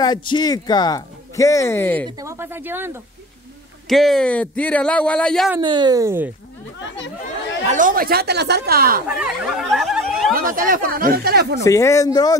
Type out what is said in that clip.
Chica que te voy a pasar llevando. Que tire al agua a la Yane. Aló, echate la cerca. No, no teléfono, no teléfono. Siendo.